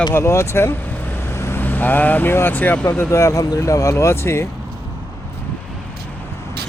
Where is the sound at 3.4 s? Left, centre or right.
Left.